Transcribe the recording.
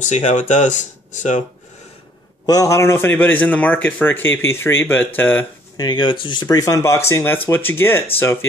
See how it does. So, well, I don't know if anybody's in the market for a KP3, but there you go. It's just a brief unboxing. That's what you get. So if you